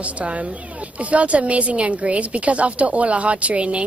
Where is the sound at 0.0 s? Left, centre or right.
Right.